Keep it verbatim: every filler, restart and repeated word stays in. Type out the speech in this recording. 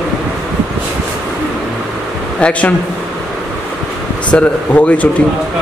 Action. Sir हो गई छुट्टी।